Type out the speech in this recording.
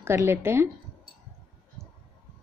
कर लेते हैं।